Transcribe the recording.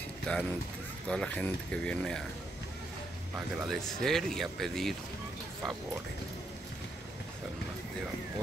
Visitantes, toda la gente que viene a agradecer y a pedir favores. San Mateo.